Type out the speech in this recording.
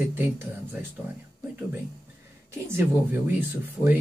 70 anos a história. Muito bem. Quem desenvolveu isso foi